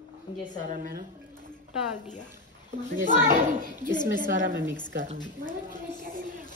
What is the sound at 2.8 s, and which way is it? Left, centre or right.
Speech, right.